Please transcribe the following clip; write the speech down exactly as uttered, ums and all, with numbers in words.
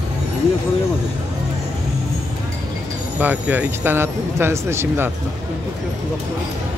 Bunu yakalayamadım. Bak ya, iki tane attı, bir tanesini de şimdi attı.